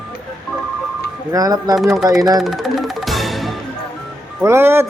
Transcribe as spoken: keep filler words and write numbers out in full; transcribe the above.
Hinahanap namin yung kainan. Wala yan.